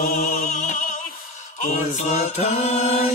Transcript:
Ой, золотая.